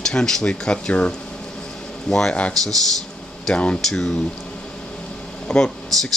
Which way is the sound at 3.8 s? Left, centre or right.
Centre.